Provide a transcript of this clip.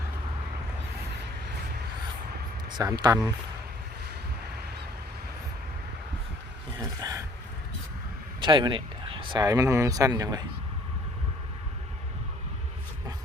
3 ตัน นี่ฮะ ใช่ไหมเนี่ย สายมันทำไมมันสั้นจังเลย